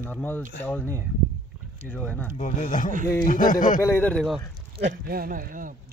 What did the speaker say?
Normal चावल नहीं है ये जो है ना, ये इधर देखो, पहले इधर देखो, ये है ना, यहाँ।